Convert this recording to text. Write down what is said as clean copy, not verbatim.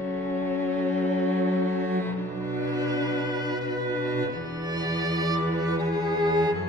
(no speech)